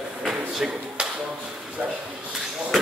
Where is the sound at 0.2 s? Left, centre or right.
Centre.